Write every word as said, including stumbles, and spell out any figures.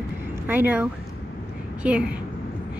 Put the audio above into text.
I know. Here.